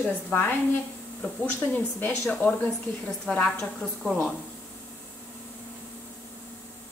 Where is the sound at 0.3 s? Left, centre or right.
Left.